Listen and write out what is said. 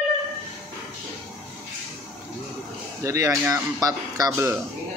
Jadi hanya 4 kabel.